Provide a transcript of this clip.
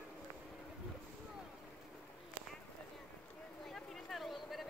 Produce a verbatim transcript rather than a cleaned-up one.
Yep, he just had a little bit of